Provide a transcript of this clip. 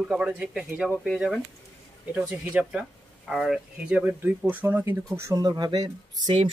Coverage একটা হিজাবও পেয়ে যাবেন। এটা হচ্ছে হিজাবটা, আর হিজাবের দুই পোর্শনও কিন্তু খুব সুন্দরভাবে সেম।